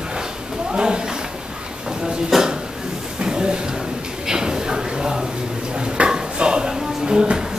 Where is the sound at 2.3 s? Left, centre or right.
Centre.